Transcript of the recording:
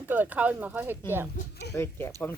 เกิดเขามาเขาเฮ็ดแจก เฮ้ยแจกเพราะมัน